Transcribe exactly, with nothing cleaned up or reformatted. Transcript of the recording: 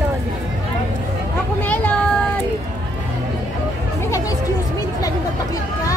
Ako melon! Hindi sabi, excuse me, hindi sila yung magpakit ka.